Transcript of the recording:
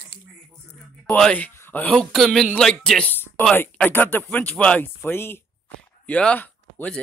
Alright, I hope come in like this. Alright, I got the french fries. Freddy? Yeah? What is it?